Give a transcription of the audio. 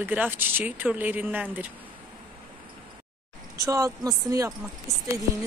Telgraf çiçeği türlerindendir. Çoğaltmasını yapmak istediğiniz